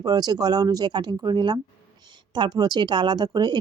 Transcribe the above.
এরপর হচ্ছে গলা অনুযায়ী কাটিং করে নিলাম। তারপর হচ্ছে এটা আলাদা করে।